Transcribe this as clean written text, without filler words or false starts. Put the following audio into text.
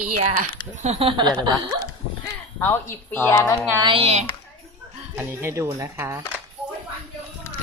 เปีย เปียอะไรวะ เอาอีเปียนั่นไง อันนี้ให้ดูนะคะ